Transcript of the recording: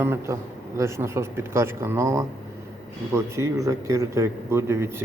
Лише насос підкачка нова, бо цій вже кирдик буде відсікати.